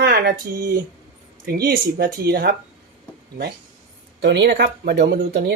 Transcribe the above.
5 นาที ถึง 20 นาทีนะครับ เห็นไหม ตัวนี้นะครับ มาเดี๋ยวมาดูตัวนี้